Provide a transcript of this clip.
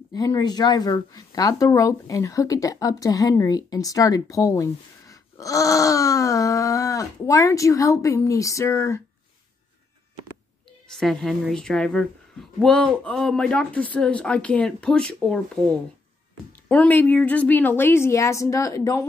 Henry's driver got the rope and hooked it up to Henry and started pulling. Why aren't you helping me, sir? Said Henry's driver. Well, my doctor says I can't push or pull. Or maybe you're just being a lazy ass and don't